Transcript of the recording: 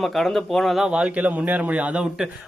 கடந்து போனாதான் வாழ்க்கையில முன்னேற முடியும். அதை விட்டு.